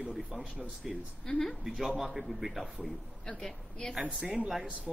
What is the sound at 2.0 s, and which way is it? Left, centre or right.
Speech, centre.